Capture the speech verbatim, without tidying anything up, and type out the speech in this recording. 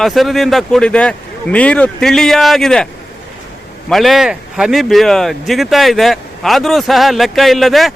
ಹಸಿರದಿಂದ ಕೂಡಿದೆ, ನೀರು ತಿಳಿಯಾಗಿದೆ, ಮಳೆ ಹನಿ ಬಿ ಜಿಗುತ್ತಾ ಇದೆ. ಆದರೂ ಸಹ ಲೆಕ್ಕ ಇಲ್ಲದೆ.